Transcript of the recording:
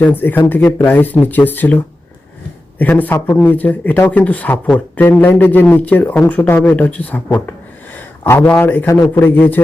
এখান থেকে প্রাইস নিচে এসেছিল, এখানে সাপোর্ট নিয়েছে, এটাও কিন্তু সাপোর্ট। ট্রেন্ড লাইনের যে নিচের অংশটা হবে এটা হচ্ছে সাপোর্ট। আবার এখানে উপরে গিয়েছে।